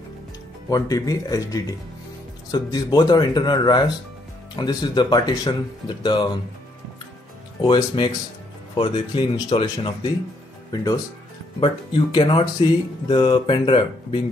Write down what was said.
1 TB HDD. So these both are internal drives, and this is the partition that the OS makes for the clean installation of the Windows. But you cannot see the pen drive being